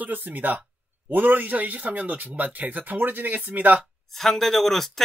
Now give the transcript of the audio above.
좋습니다. 오늘은 2023년도 중반 캐릭터 탐구를 진행했습니다. 상대적으로.